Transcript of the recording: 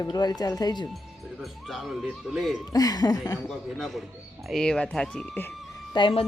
ફેબ્રુઆરી ચાલુ થઈ ગયું. પછી તો ચાલો, લેટ તો લેટ, નહીં આમ કોઈ ફેર ના પડી જાય. એ વાત સાચી, ટાઈમ જ.